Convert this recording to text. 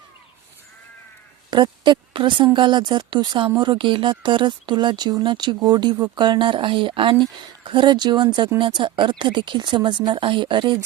प्रत्येक प्रसंगाला जर तू सामोरं गेला तरच तुला जीवनाची गोडी कळणार आहे आणि खरं जीवन जगण्याचा अर्थ देखील समजणार आहे. अरे.